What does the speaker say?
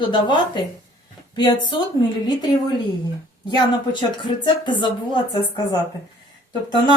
Додавати 500 мл олії. Я на початку рецепту забула це сказати. Тобто на